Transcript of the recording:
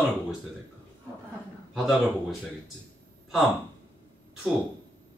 을 보고 있어야 될까? 바닥을 보고 있어야겠지. Palm, to.